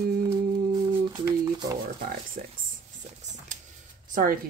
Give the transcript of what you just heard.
2, 3, 4, 5, 6, 6. Sorry if you